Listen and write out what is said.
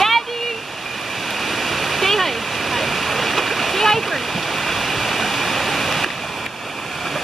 Daddy! Say hi. Hi. Say hi first.